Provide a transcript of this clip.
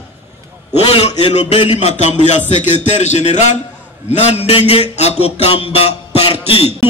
Oyo elobeli makambo ya secrétaire général na ndenge akokamba parti.